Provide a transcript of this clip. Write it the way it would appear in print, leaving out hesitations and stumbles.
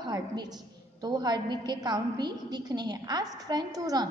Heart beats, तो वो heart beat के काउंट भी लिखने हैं। Ask friend to run.